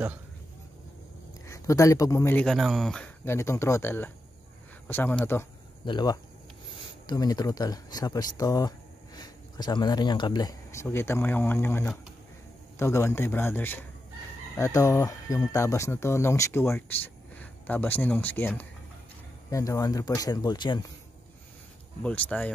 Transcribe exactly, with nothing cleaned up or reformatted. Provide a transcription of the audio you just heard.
Totally, pag bumili ka ng ganitong throttle, kasama na to, dalawa. two mini throttle. Tapos to, kasama na rin yung kable. So kita mo yung kanyang ano, ito Gawantay Brothers. Ito yung tabas na to, Nongski Works. Tabas ni Nongski yan. Yan, two hundred percent bolts yan. Bolts tayo.